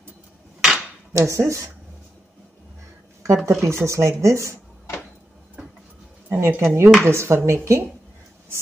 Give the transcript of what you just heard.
This is, cut the pieces like this, and you can use this for making.